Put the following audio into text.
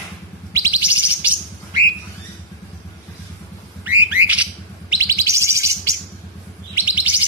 (no speech)